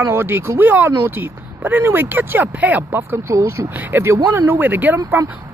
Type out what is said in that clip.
All day, because we all know teeth. But anyway, get you a pair of Buff Control shoes. If you want to know where to get them from,